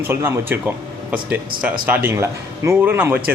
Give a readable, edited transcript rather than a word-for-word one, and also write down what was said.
சொல்லிட்டு நம்ம வச்சுருக்கோம். ஃபஸ்ட்டு ஸ்டார்டிங்கில் 100 நம்ம வச்சு.